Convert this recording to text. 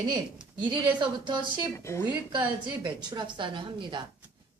1일에서부터 15일까지 매출 합산을 합니다.